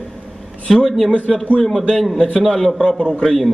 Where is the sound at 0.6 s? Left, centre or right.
Centre.